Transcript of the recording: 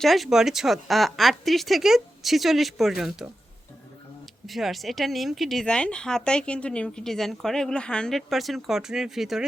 Body 38 থেকে 46 পর্যন্ত। Viewers, এটা নিমকি ডিজাইন, হাতায় কিন্তু নিমকি ডিজাইন করে। এগুলো 100% কটনের ভিতরে।